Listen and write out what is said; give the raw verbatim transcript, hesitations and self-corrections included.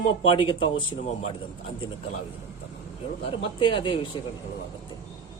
ಪಾಡಿಗೆ ತಾವು ಸಿನಿಮಾ ಮಾಡಿದಂಥ ಅಂದಿನ ಕಲಾವಿದರು ಅಂತ ನಾನು ಹೇಳೋದಾದ್ರೆ ಮತ್ತೆ ಅದೇ ವಿಷಯಗಳನ್ನು ಹೇಳುವಾಗುತ್ತೆ.